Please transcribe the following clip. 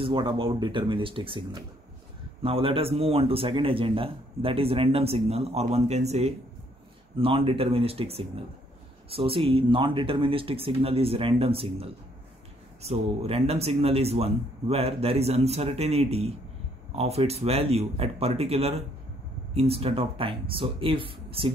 Is what about deterministic signal. Now let us move on to second agenda, that is random signal, or one can say non-deterministic signal. So see, non-deterministic signal is random signal. So random signal is one where there is uncertainty of its value at particular instant of time. So if